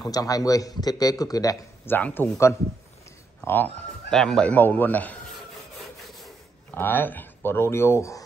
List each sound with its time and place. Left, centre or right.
0.0 s speech: left
1.9 s speech: left
3.4 s speech: left
4.1 s speech: centre
4.5 s speech: left
6.0 s filing: centre
6.7 s speech: left